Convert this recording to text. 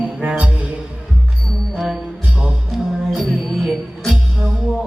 ไร ฉันก็ไม่ พะว